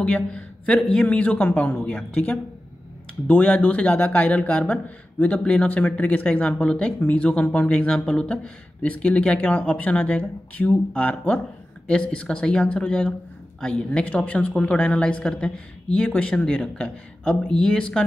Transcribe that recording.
हो गया। फिर ये मीजो कंपाउंड हो गया, ठीक है, दो या दो से ज़्यादा chiral carbon with a plane of symmetric, इसका एग्जांपल होता है, एक मीजो कंपाउंड का एग्जांपल होता है। तो इसके लिए क्या क्या ऑप्शन आ जाएगा, क्यू, आर और एस, इसका सही आंसर हो जाएगा। आइए नेक्स्ट ऑप्शंस को हम थोड़ा एनालाइज करते हैं। ये क्वेश्चन दे रखा है, अब ये इसका